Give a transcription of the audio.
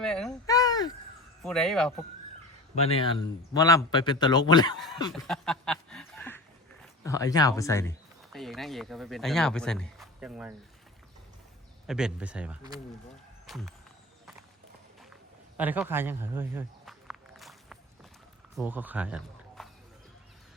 แม่เอ้อผู้ใดแบบ มาในอันหมอลำไปเป็นตลกหมดแล้ว เอาไอ้ยาวไปใส่นี่ พระเอกนางเอกก็ไปเป็น ไอ้ยาวไปใส่นี่ จังหวะ ไอ้เบนไปใส่ปะ ไม่มีบ่ อันนี้เขาขายยังเหรอเฮ้ยเฮ้ยโอ้เขาขายอัน